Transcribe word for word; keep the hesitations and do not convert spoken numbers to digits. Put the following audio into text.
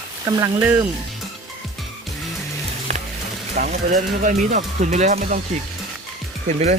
กำลังเริ่ม ตามเข้าไปเลยไม่ค่อยมีดอกขึ้นไปเลยครับไม่ต้องฉีก ขึ้นไปเลย